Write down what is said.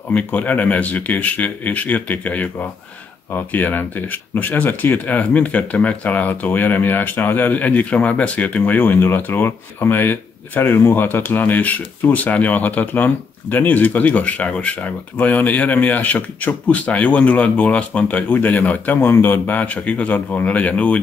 Amikor elemezzük és értékeljük a kijelentést. Nos, ez a két elv mindkettő megtalálható Jeremiásnál. Az egyikről már beszéltünk, a jóindulatról, amely felülmúlhatatlan és túlszárnyalhatatlan, de nézzük az igazságosságot. Vajon Jeremiás csak pusztán jóindulatból azt mondta, hogy úgy legyen, ahogy te mondod, bár csak igazad volna, legyen úgy,